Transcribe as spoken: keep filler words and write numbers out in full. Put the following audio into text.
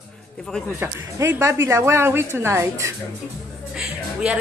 Hey Babila, where are we tonight? We are.